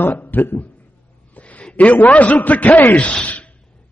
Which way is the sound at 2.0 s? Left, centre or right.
Left.